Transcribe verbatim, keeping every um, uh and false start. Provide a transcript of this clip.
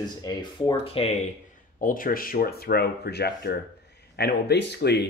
Is a four K ultra short throw projector, and it will basically